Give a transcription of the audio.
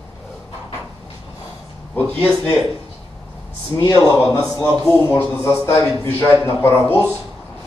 Вот если смелого на слабо можно заставить бежать на паровоз,